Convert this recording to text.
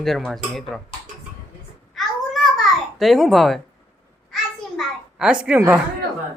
નીંદરમાં છે મિત્રો. આવું ન ભાવે. તો એ શું ભાવે? આ સીમ ભાવે. આઈસ્ક્રીમ ભાવે.